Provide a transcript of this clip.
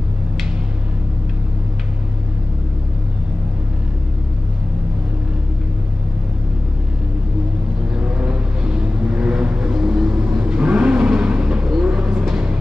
(no speech)